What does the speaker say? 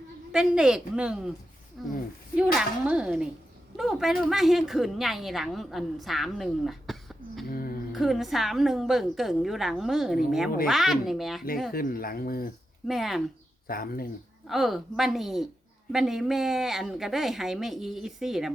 เป็นเด็กหนึ่ง อืม อยู่หลังมือนี่ลูบไปลูบมาแห้งขืนใหญ่หลังอัน31น่ะ อืม ขืน31เบิ่งเกิ่งอยู่หลังมือนี่แหม่หมู่บ้านนี่แหม่ เลขขึ้นหลังมือ แม่น 31 เออบัดนี้แม่อันก็ได้ให้แม่อีอีซี่น่ะ